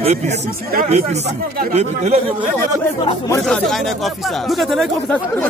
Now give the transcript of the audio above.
APC, APC, APC. These are the INEC officers. Look at the INEC officers.